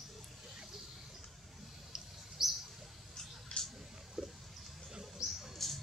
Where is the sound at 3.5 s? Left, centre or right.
Left.